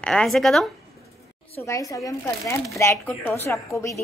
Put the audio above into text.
ऐसे करो। So guys अभी हम कर रहे हैं ब्रेड को टोस्ट, आपको भी।